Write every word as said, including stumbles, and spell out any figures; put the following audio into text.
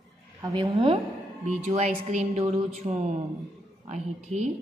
હવે હું બીજું આઈસ્ક્રીમ દોરું છું. અહીંથી.